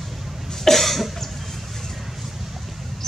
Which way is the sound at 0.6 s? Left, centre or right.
Centre.